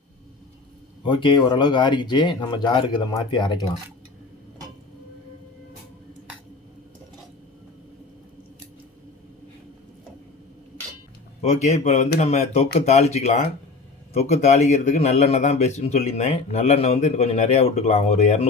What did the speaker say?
Okay, ஓரளவுக்கு ஆறிக்கிச்சு. நம்ம ஜாருக்கு இதை மாற்றி அரைக்கலாம். ஓகே, இப்போ வந்து நம்ம தொக்கு தாளிச்சிக்கலாம். தொக்கு தாளிக்கிறதுக்கு நல்லெண்ணெய் தான் பெஸ்ட்டுன்னு சொல்லியிருந்தேன். நல்லெண்ணெய் வந்து கொஞ்சம் நிறையா விட்டுக்கலாம். ஒரு 200.